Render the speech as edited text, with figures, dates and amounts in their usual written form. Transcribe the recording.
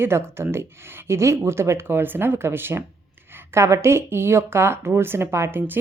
దక్కుతుంది. ఇది గుర్తుపెట్టుకోవాల్సిన ఒక విషయం. కాబట్టి ఈ యొక్క రూల్స్ని పాటించి.